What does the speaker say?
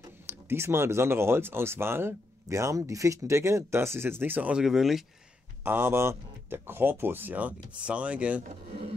Diesmal besondere Holzauswahl. Wir haben die Fichtendecke, das ist jetzt nicht so außergewöhnlich, aber der Korpus, ja, die Zeige.